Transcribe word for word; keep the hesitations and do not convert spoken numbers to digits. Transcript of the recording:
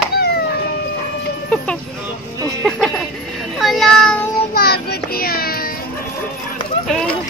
Wala, mapagod yan.